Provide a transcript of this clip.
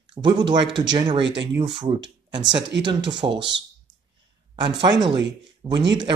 We would like to generate a new fruit and set eaten to false. And finally, we need a